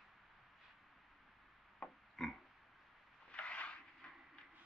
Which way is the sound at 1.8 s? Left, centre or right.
Centre.